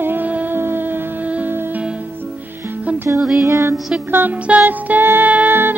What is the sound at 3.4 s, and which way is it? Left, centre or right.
Music, right.